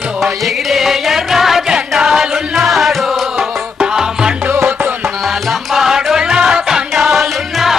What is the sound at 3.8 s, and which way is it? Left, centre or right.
Music, centre.